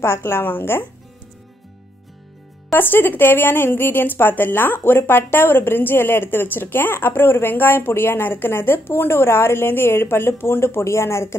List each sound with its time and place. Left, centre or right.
0.0 s a woman's voice: left
2.7 s a woman's voice: left